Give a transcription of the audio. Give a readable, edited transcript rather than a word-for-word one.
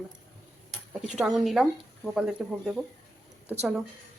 কিছুটা আঙুর নিলাম, গোপালদেরকে ভোগ দেবো। তো চলো।